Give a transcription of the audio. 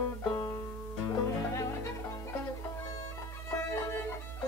(no speech)